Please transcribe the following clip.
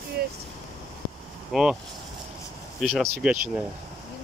Есть. О, видишь, расфигаченная.